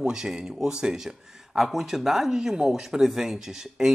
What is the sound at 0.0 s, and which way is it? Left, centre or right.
Speech, centre.